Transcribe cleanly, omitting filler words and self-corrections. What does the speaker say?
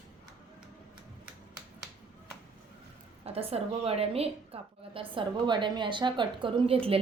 आता सर्व वड्या मी कापू. आता सर्व वड्या मी अशा कट करून घेतलेल्या.